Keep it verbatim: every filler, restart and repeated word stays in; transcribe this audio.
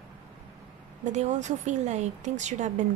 But they also feel like things should have been